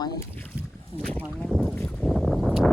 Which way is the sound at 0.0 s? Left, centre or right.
Centre.